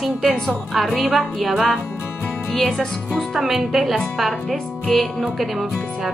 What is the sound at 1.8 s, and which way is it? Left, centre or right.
Music, left.